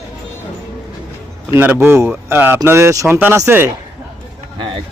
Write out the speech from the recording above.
আপনার বউ। আপনাদের সন্তান আছে? হ্যাঁ।